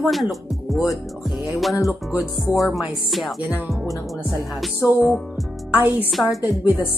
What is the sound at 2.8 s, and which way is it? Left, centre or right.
Speech, centre.